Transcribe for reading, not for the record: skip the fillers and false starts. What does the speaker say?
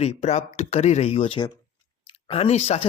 પ્રાપ્ત કરી રહ્યો છે. આની સાથે.